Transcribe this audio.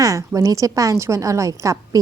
วันนี้เจ๊ปานชวนอร่อยกับปี